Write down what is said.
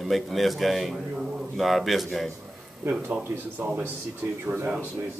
And make the next game, our best game. We haven't talked to you since all SEC teams were announced. I mean,